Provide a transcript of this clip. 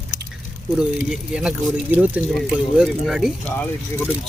எனக்கு ஒரு 25-30 பேருக்கு முன்னாடி முடிஞ்சுச்சு.